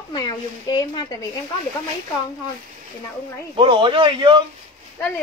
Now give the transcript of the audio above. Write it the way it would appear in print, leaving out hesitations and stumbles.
Màu dùng cho em ha, tại vì em có được có mấy con thôi. Thì nào ưng lấy thì bộ lụa cho Thùy Dương. Lên.